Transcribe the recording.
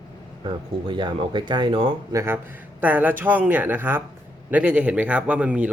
ครูพยายามเอาใกล้ๆเนาะนะครับ แต่ละช่องเนี่ยนะครับ นักเรียนจะเห็นไหมครับว่ามันมี